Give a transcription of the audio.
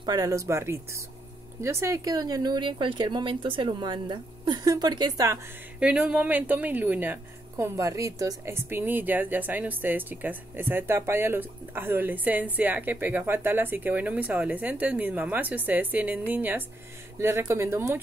Para los barritos. Yo sé que doña Nury en cualquier momento se lo manda, porque está en un momento mi luna con barritos, espinillas, ya saben ustedes, chicas, esa etapa de adolescencia que pega fatal. Así que bueno, mis adolescentes, mis mamás, si ustedes tienen niñas, les recomiendo mucho.